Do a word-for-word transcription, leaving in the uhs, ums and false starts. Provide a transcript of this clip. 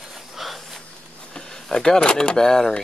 I got a new battery.